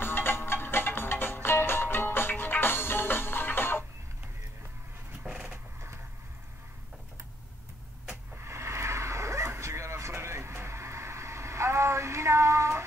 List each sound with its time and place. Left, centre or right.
0.0 s music: left
5.2 s a sound: centre
8.5 s dog: right